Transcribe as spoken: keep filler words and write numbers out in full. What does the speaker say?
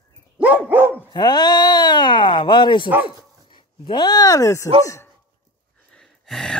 Ah, waar is het? Daar is het.